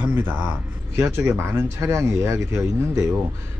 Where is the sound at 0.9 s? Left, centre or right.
Right.